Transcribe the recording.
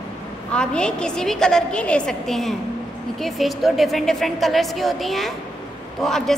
आप ये किसी भी कलर की ले सकते हैं, क्योंकि फ़िश तो different different colours की होती हैं। तो आप जैसे।